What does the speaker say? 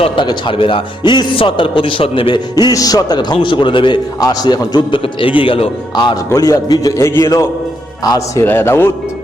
তাকে ছাড়বে না, ঈশ্বর তার প্রতিশোধ নেবে, ঈশ্বর তাকে ধ্বংস করে দেবে। আর সে এখন যুদ্ধক্ষেত্রে এগিয়ে গেল, আর গলিয়াত বীর এগিয়ে এলো, আর সে রাজা দাউদ।